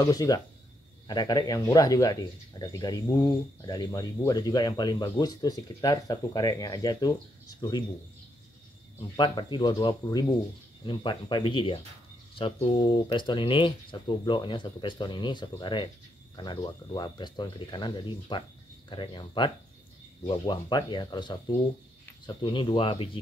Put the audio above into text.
Bagus juga. Ada karet yang murah juga nih, ada 3.000, ada 5.000, ada juga yang paling bagus itu sekitar satu karetnya aja tuh 10.000. 4 berarti 20.000. Ini 4 biji dia. Satu peston ini, satu bloknya, satu peston ini satu karet. Karena dua peston kiri kanan jadi 4 karetnya 4, dua buah 4 ya. Kalau satu ini dua biji.